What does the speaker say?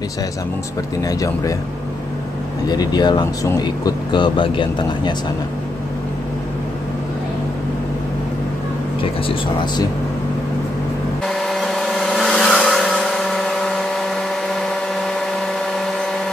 Ini saya sambung seperti ini aja Om Bro ya. Nah, jadi dia langsung ikut ke bagian tengahnya sana. Saya kasih isolasi.